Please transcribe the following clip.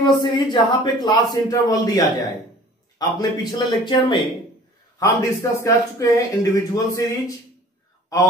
Series जहां पे class interval दिया जाए। अपने पिछले लेक्चर में हम डिस्कस कर चुके हैं इंडिविजुअल सीरीज।